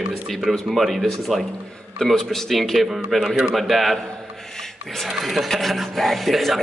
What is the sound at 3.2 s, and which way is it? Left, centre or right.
Speech, centre.